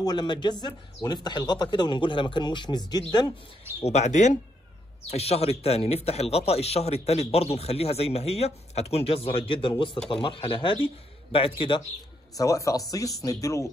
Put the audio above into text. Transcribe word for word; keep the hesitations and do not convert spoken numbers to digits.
لما تجزر ونفتح الغطا كده وننقلها لمكان مشمس جدا، وبعدين الشهر الثاني نفتح الغطاء، الشهر الثالث برضو نخليها زي ما هي، هتكون جزرت جدا ووصلت للمرحلة هذه. بعد كده سواء في قصيص نديله.